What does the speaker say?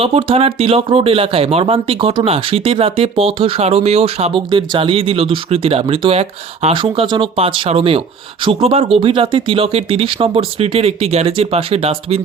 দুর্গাপুর থানার তিলক রোড এলাকায় মর্মান্তিক ঘটনা। শীতের রাতে পথ সারমেয় শাবকদের জ্বালিয়ে দিল দুষ্কৃতীরা। মৃত এক, আশঙ্কাজনক 5 সারমেয়। শুক্রবার গভীর রাতে তিলকের 30 নম্বর স্ট্রিটের একটি গ্যারেজের পাশে ডাস্টবিন।